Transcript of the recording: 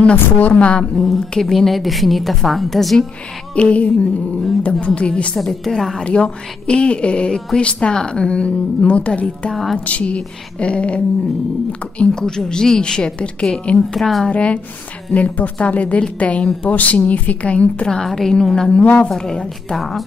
Una forma che viene definita fantasy e da un punto di vista letterario, e questa modalità ci incuriosisce, perché entrare nel portale del tempo significa entrare in una nuova realtà.